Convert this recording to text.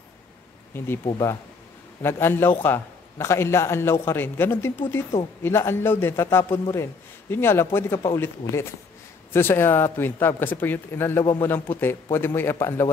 Hindi po ba? Nag-anlaw ka, nakaila-anlaw ka rin. Ganon din po dito. Ila-anlaw din, tatapon mo rin. Yun nga lang, pwede ka pa ulit-ulit. So sa twin tub, kasi pag inanlawan mo ng puti, pwede mo ipaanlawan.